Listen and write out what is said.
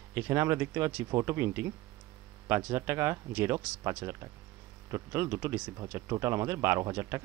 এখানে আমরা দেখতে পাচ্ছি ফটো প্রিন্টিং 5,000 টাকা, জেরক্স 5,000 টাকা, টোটাল দুটো receipt voucher, total আমাদের 12,000 টাকা।